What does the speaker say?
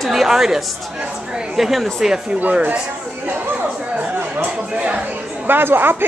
To the artist. Get him to say a few words. Boswell, I'll pay.